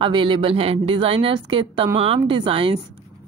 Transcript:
Available हैं। Designers के तमाम डिज़ाइंस।